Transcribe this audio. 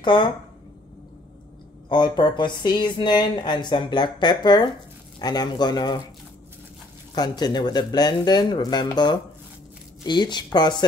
All-purpose seasoning and some black pepper, and I'm gonna continue with the blending. Remember, each process.